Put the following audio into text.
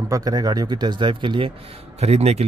संपर्क करें गाड़ियों की टेस्ट ड्राइव के लिए, खरीदने के लिए।